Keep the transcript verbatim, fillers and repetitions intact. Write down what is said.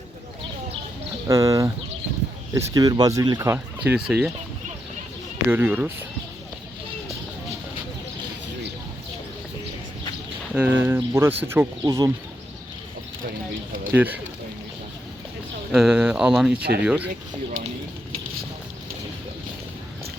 Ee, eski bir bazilika kiliseyi görüyoruz. Ee, burası çok uzun bir e, alanı içeriyor.